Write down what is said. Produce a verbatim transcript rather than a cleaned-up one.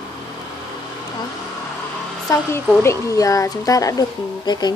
Đó. Sau khi cố định thì chúng ta đã được cái cánh.